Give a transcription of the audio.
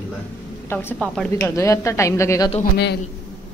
फटाफट से पापड़ भी कर दो यार, इतना टाइम लगेगा तो हमें।